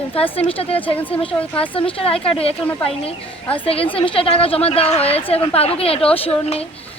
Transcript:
First semester থেকে second semester, first semester I card এখনও পাইনি, আর সেকেন্ড সেমিস্টার টাকা জমা দেওয়া হয়েছে, এখন পাবো কিনা এটাও শিওর নেই।